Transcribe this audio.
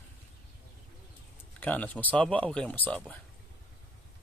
كانت مصابة أو غير مصابة.